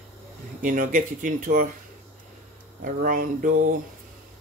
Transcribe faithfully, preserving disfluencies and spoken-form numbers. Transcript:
You know, get it into a, a round dough.